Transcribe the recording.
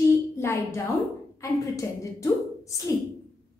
She lay down and pretended to sleep.